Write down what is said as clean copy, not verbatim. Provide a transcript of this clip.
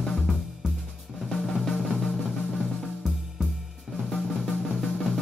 (no speech)